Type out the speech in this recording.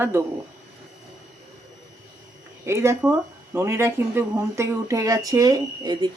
দেবো। এই দেখো ননিরা কিন্তু ঘুম থেকে উঠে গেছে। এদিকে।